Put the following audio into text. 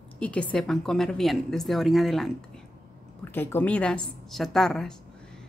Y que sepan comer bien desde ahora en adelante, porque hay comidas chatarras.